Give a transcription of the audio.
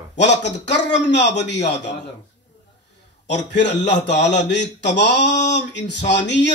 वलक़द करमना बनी आदम। और फिर अल्लाह ताला ने तमाम इंसानियत।